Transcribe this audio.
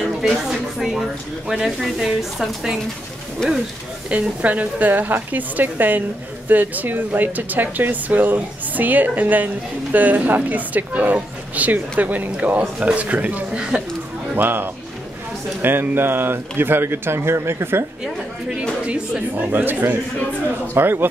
And basically, whenever there's something in front of the hockey stick, then the two light detectors will see it, and then the hockey stick will shoot the winning goal. That's great. Wow. And you've had a good time here at Maker Faire? Yeah, pretty decent. Well, that's great. All right, well,